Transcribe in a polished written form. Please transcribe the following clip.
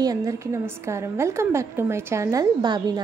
అందరికీ నమస్కారం. Welcome back to my channel Babina.